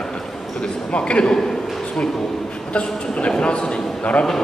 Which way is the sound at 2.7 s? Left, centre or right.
Left.